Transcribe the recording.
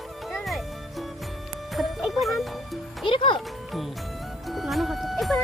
एक बार हम ये देखो। एक बार।